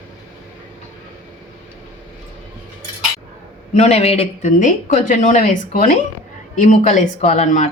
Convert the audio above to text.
నూనె వేడెక్కుతుంది. కొంచెం నూనె వేసుకొని ఈ ముక్కలు వేసుకోవాలన్నమాట.